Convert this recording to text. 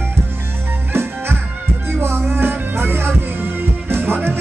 อ่ะเมื่อกี้บอกนะครับคราวนี้เอาจริงขอ